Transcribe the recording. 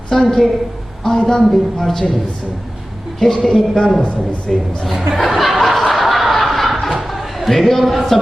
Sanki aydan bir parça gibisin. Keşke ilk ben basabilseydim sana. Ne diyorsun lan?